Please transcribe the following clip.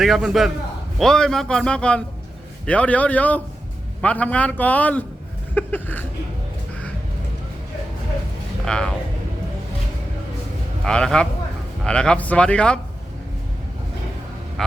ดีครับเพื่อนๆ โอ้ยมาก่อนมาก่อน เดี๋ยวเดี๋ยวเดี๋ยว มาทำงานก่อน อ้าว เอาละครับเอาละครับ สวัสดีครับ